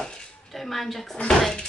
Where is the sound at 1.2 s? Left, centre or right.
Centre.